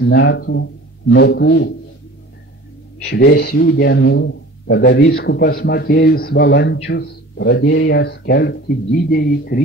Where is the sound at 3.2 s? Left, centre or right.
Left.